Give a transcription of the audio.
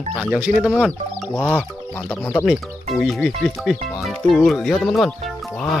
Keranjang sini teman-teman. Wah, mantap-mantap nih. Wih, wih, wih, wih, mantul. Lihat teman-teman. Wah,